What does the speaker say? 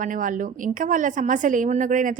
వాళ్ళు ఇంకా వాళ్ళ సమస్యలు ఏమున్నా కూడా.